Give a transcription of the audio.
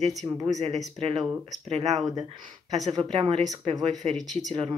Deschideți-mi buzele spre laudă, ca să vă preamăresc pe voi fericiților.